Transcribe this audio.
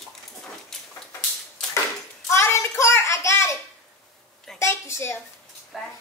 Order in the cart, I got it. Thank you, Chef. Bye.